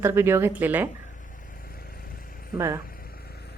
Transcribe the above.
Video घेतलेला आहे बघा.